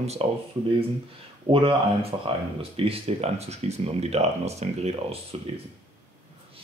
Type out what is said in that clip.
Auszulesen oder einfach einen USB-Stick anzuschließen, um die Daten aus dem Gerät auszulesen.